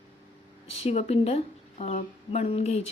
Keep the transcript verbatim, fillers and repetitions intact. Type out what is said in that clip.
शिवपिंड बनवून घ्यायची.